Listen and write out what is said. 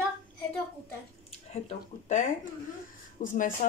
Հետո կուտենք։ Հետո կուտենք։ Ուզում ես։